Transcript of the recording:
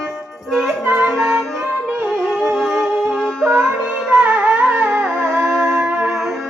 दिसना केली कोणी ग.